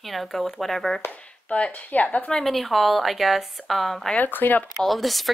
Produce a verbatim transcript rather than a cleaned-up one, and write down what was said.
you know, go with whatever. But yeah, that's my mini haul, I guess. Um, I gotta clean up all of this.